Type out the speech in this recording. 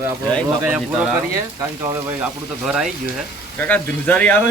આપણો બ્લોગ અહીંયા પૂરો કરીએ, કારણ કે હવે ભાઈ આપણું તો ઘર આવી ગયું છે. કાકા, ધ્રુજારી આવે.